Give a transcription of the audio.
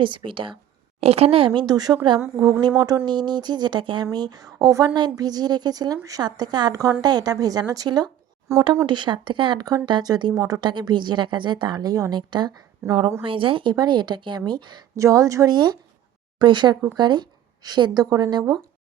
রেসিপিটা। এখানে আমি 200 গ্রাম ঘুগনি মটর নিয়ে নিয়েছি, যেটাকে আমি ওভারনাইট ভিজিয়ে রেখেছিলাম। 7 থেকে 8 ঘন্টা এটা ভেজানো ছিল। মোটামুটি 7 থেকে 8 ঘন্টা যদি মটরটাকে ভিজিয়ে রাখা যায় তাহলেই অনেকটা নরম হয়ে যায়। এবারে এটাকে আমি জল ঝরিয়ে প্রেশার কুকারে সেদ্ধ করে নেব।